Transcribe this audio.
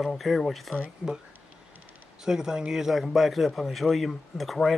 I don't care what you think. But second thing is I can back it up. I can show you the Quran.